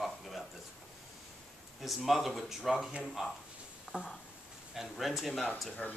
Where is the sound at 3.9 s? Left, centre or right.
Centre.